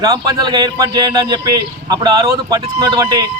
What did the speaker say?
గ్రామ పంచాయతీగా ఏర్పాటు చేయండి అని చెప్పి అప్పుడు ఆ రోజు పట్టించుకున్నటువంటి.